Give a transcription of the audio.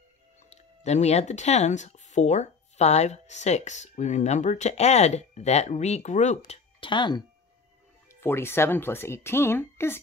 Then we add the tens, 4, 5, 6. We remember to add that regrouped 10. 47 plus 18 is